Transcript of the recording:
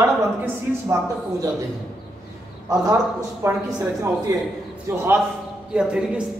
पर्णवृंत के शीर्ष भाग तक पहुंच जाते हैं। अर्थात उस पर्ण की संरचना होती है जो हाथ की हथेली के।